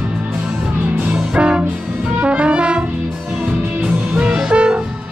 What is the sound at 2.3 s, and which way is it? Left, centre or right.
Brass instrument, right.